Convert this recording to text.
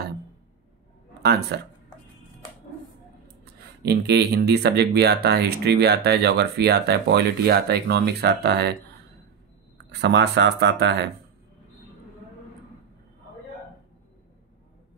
है आंसर। इनके हिंदी सब्जेक्ट भी आता है, हिस्ट्री भी आता है, ज्योग्राफी आता है, पॉलिटी आता है, इकोनॉमिक्स आता है, समाजशास्त्र आता है।